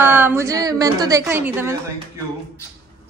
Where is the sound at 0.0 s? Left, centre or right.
Centre.